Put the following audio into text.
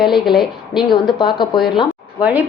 வேலைகளை நீங்கள் வந்து பார்க்க போயிடலாம். வழி.